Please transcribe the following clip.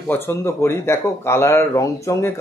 পছন্দ করি। দেখো কালার রংচঙে।